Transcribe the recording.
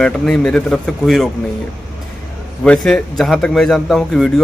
Matter नहीं, मेरे तरफ से कोई रोक नहीं है। वैसे जहाँ तक मैं जानता हूँ कि वीडियो।